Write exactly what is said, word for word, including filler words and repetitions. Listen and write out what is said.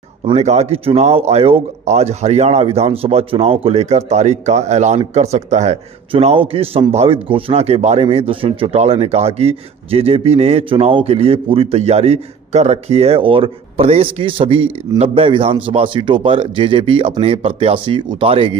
उन्होंने कहा कि चुनाव आयोग आज हरियाणा विधानसभा चुनाव को लेकर तारीख का ऐलान कर सकता है। चुनाव की संभावित घोषणा के बारे में दुष्यंत चौटाला ने कहा कि जेजेपी ने चुनाव के लिए पूरी तैयारी कर रखी है और प्रदेश की सभी नब्बे विधानसभा सीटों पर जेजेपी अपने प्रत्याशी उतारेगी।